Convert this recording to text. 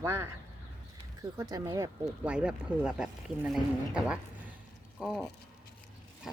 ว่า คือเข้าใจไหมแบบปลูกไว้แบบเผื่อแบบกินอะไรอย่างนี้แต่ว่า ก็ ถ้า